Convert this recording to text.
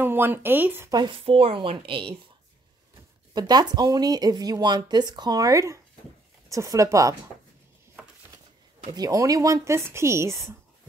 1/8 by 4 1/8. But that's only if you want this card to flip up. If you only want this piece.